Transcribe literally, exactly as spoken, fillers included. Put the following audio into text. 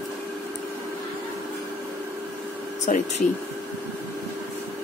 Sorry, three.